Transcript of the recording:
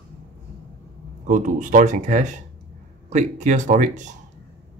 Go to storage and cache, click clear storage.